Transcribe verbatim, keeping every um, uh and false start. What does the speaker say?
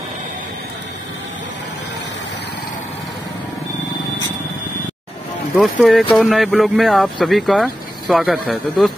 दोस्तों एक और नए ब्लॉग में आप सभी का स्वागत है। तो दोस्तों।